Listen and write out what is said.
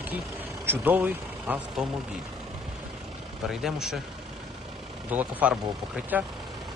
Такий чудовий автомобіль. Перейдемо ще до лакофарбового покриття.